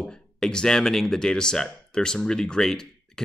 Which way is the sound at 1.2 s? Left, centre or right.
Centre.